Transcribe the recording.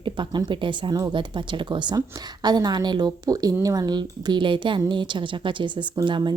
పక్కన పెట్టేశాను ఉగాది పచ్చడి కోసం. అది నానేలోపు ఎన్ని వీలైతే అన్నీ చకచకా చేసేసుకుందామని.